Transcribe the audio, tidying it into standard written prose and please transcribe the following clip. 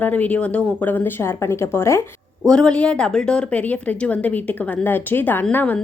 Video வந்து உங்கள் கூட வந்து ஷேர் பண்ணிக்க போகிறேன். ஒரு வழியாக டபுள் டோர் பெரிய ஃப்ரிட்ஜ் வந்து வீட்டுக்கு வந்தாச்சு. இது அண்ணா வந்து.